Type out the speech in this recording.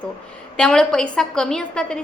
त्यामुळे पैसा कमी असला तरी.